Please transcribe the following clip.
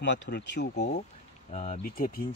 토마토를 키우고 밑에 빈.